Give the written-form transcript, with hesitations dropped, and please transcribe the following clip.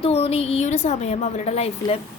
തോന്നുന്നു ഈ ഒരു സമയം അവരുടെ ലൈഫിൽ.